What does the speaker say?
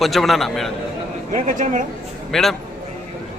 కొంచెం ఉన్నా madam. Madam. Madam.